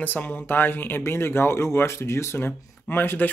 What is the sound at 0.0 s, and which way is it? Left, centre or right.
Speech, left.